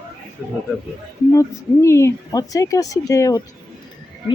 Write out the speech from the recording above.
Це не тепле. Ну, ні, оце якраз іде. От.